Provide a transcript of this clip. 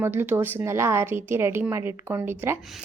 ಮೊದಲು ತೋರಿಸಿದ್ನಲ್ಲ, ಆ ರೀತಿ ರೆಡಿ ಮಾಡಿ ಇಟ್ಕೊಂಡಿದ್ರೆ.